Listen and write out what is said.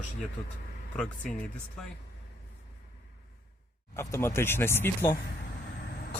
Є тут проекційний дисплей, автоматичне світло.